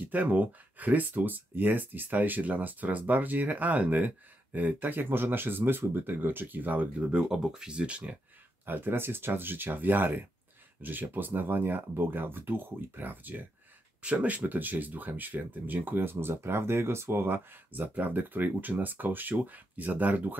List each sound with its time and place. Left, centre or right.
0.0 s speech: right
7.1 s speech: centre
8.6 s speech: right